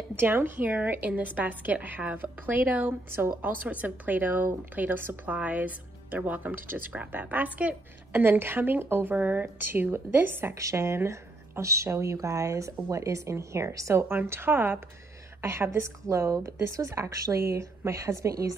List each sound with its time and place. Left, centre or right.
0.1 s speech: right
8.1 s a woman's voice: right
10.5 s a woman's voice: right